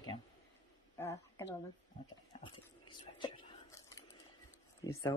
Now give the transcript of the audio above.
Again. I don't know. Okay, I'll take the sweatshirt off. You're so.